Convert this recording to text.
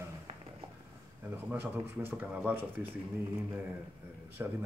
Ενδεχομένως ανθρώπους που είναι στο καναβάτσο αυτή τη στιγμή είναι σε αδυναμία.